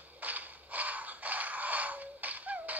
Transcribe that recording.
(no speech)